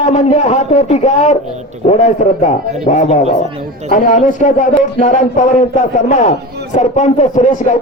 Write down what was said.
म्हणजे हात वरती कर, कोण आहे श्रद्धा? वा वा वा. आणि अनुष्का जाधव, नारायण पवार यांचा सन्मान सरपंच सुरेश गाव.